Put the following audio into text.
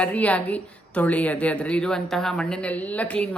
ಸರಿಯಾಗಿ ತೊಳೆಯದೆ ಅದರಲ್ಲಿರುವಂತಹ ಮಣ್ಣನ್ನೆಲ್ಲ ಕ್ಲೀನ್.